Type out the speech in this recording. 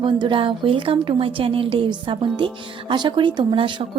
বন্ধুরা, welcome to my channel Day Srabanti. আশা করি তোমরা সকলে।